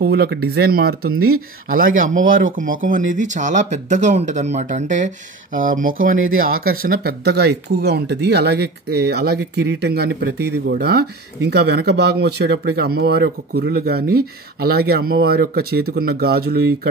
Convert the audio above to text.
పువ్వుల ఒక డిజైన్ మారుతుంది. అలాగే అమ్మవారి ఒక ముఖం అనేది చాలా పెద్దగా ఉంటుంది అనమాట. అంటే ముఖం అనేది ఆకర్షణ పెద్దగా ఎక్కువగా ఉంటుంది. అలాగే కిరీటం కానీ ప్రతిదీ కూడా. ఇంకా వెనక భాగం వచ్చేటప్పటికి అమ్మవారి యొక్క కురులు కానీ, అలాగే అమ్మవారి యొక్క చేతుకున్న గాజులు, ఇక్కడ.